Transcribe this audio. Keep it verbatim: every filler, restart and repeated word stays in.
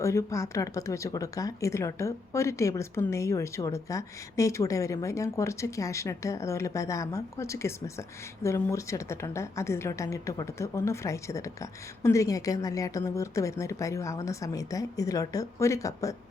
ഒരു പാത്രം അടുപ്പത്ത് വെച്ച് കൊടുക്കുക. ഇതിലോട്ട് ഒരു ടേബിൾ സ്പൂൺ നെയ്യ് ഒഴിച്ച് കൊടുക്കുക. നെയ്യ് ചൂടായി വരുമ്പോൾ ഞാൻ കുറച്ച് കാഷ്നട്ട്, അതുപോലെ ബദാം, കുറച്ച് കിസ്മിസ് ഇതുപോലെ മുറിച്ചെടുത്തിട്ടുണ്ട്. അത് ഇതിലോട്ട് അങ്ങിട്ട് കൊടുത്ത് ഒന്ന് ഫ്രൈ ചെയ്തെടുക്കുക. മുന്തിരിങ്ങയൊക്കെ നല്ലതായിട്ടൊന്ന് വീർത്ത് വരുന്ന ഒരു പരുവാകുന്ന സമയത്ത് ഇതിലോട്ട് ഒരു കപ്പ്